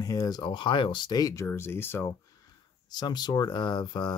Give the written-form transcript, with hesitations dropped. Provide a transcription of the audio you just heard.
His Ohio State jersey, so some sort of